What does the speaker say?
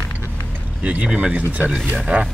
Hier, gib ihm mal diesen Zettel hier, ja?